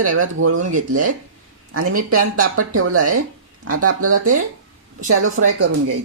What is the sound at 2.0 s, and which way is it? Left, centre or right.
Speech, right.